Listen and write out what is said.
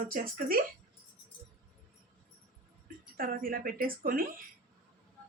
వచ్చేస్తుంది. తర్వాత ఇలా పెట్టేసుకొని.